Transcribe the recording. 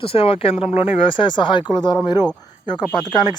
సేవా కేంద్రంలోని వ్యవసాయ సహాయకుల ద్వారా మీరు ఈ యొక్క పథకానికి.